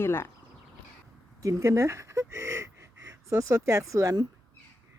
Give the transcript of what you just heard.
นี่แหละ กินกันเนอะ สดๆจากสวน